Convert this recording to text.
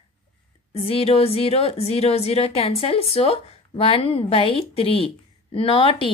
0 0 0 0 cancel. So 1 by 3 not.